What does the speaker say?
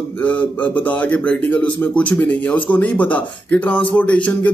बता के प्रैक्टिकल उसमें कुछ भी नहीं है। उसको नहीं पता कि ट्रांसपोर्टेशन के।